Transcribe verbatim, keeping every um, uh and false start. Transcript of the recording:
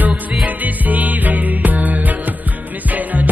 Looks is deceiving, girl. Me say no.